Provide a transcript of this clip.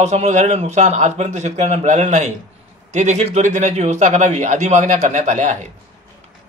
पावसामुळे झालेलं नुकसान आजपर्यंत शेतकऱ्यांना मिळालेलं नाही, ते देखील त्वरित देण्याची व्यवस्था करावी आदी मागण्या करण्यात आल्या आहेत.